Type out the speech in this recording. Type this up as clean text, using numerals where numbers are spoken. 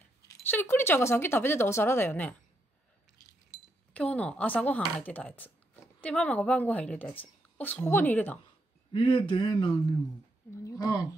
それクリちゃんがさっき食べてたお皿だよね。今日の朝ごはん入ってたやつ。で、ママが晩ご飯入れたやつ。ここに入れたん？入れてええ、何にも。何言うたん？あ。